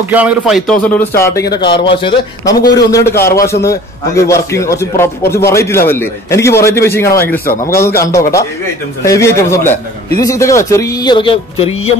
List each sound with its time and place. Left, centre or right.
0.1 s speech: centre; by 11.9 s left